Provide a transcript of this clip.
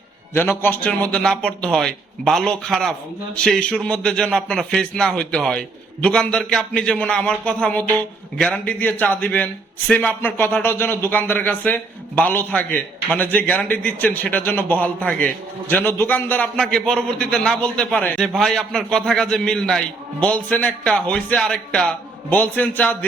যেন কষ্টের মধ্যে না পড়তে হয়, ভালো খারাপ সেই ইস্যুর মধ্যে যেন আপনারা ফেস না হইতে হয়। দোকানদারকে আপনি যেমন আমার কথা মতো গ্যারান্টি দিয়ে চা দিবেন, সেম আপনার কথাটাও যেন দোকানদারের কাছে ভালো থাকে, মানে যে গ্যারান্টি দিচ্ছেন সেটা যেন বহাল থাকে, যেন দোকানদার আপনাকে পরবর্তীতে না বলতে পারে যে ভাই আপনার কথা কাজে মিল নাই, বলছেন একটা হইছে আরেকটা, বলছেন চা।